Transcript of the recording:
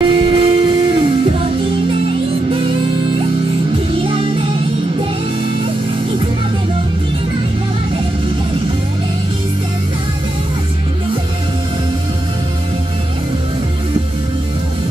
ときめいてきらめいて、いつまでも消えないままで光あれ一線ので走ってけ。